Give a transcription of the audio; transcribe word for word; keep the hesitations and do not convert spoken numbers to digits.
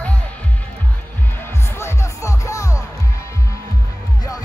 Split the fuck out! Yo.